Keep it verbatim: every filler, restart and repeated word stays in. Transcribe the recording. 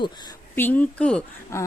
Pink.